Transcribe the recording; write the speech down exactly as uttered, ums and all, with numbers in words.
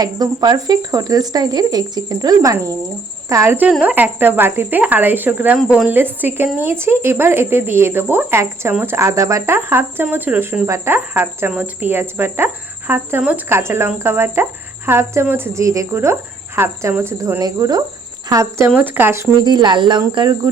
একদম perfect hotel স্টাইলের egg chicken roll বানিয়ে নিও। তার জন্য একটা বাটিতে আড়াইশো গ্রাম বোনলেস চিকেন নিয়েছি। এবার এতে দিয়ে দেবো এক চামচ আদা বাটা, হাফ চামচ রসুন বাটা, হাফ চামচ পেঁয়াজ বাটা, হাফ চামচ কাঁচা লঙ্কা বাটা, হাফ চামচ জিরে গুঁড়ো, হাফ চামচ ধনে গুঁড়ো, হাফ চামচ কাশ্মীরি লাল লঙ্কার গুঁড়ো।